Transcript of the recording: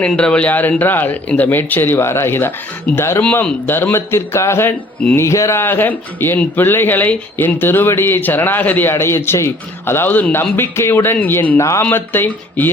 நின்றவள் யார் என்றால் இந்த மேச்சேரி வாராகிதான். தர்மத்திற்காக நிகராக என் பிள்ளைகளை என் திருவடியை சரணாகதி அடையச் செய். அதாவது நம்பிக்கையுடன் என் நாமத்தை